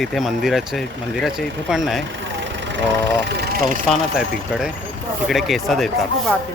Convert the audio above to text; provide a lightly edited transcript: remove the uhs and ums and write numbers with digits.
इथे मंदिराचे इथे पण नाही, संस्थानच आहे तिकडे. तिकडे केस देतात.